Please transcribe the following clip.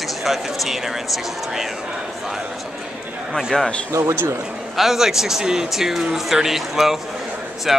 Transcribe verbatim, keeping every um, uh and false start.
sixty-five fifteen, I ran sixty-three oh five or something. Oh my gosh. No, what'd you run? I was like sixty-two thirty low. So.